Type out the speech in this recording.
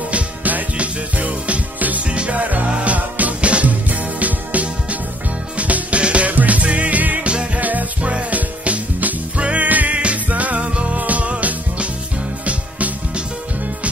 Nae Jisas yo, Jisas i girap long hem. Let everything that has breath praise the Lord.